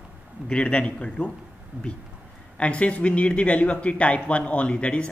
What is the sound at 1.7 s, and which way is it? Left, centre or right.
Speech, right.